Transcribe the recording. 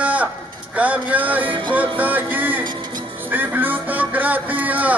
Καμιά υποταγή στην πλουτοκρατία.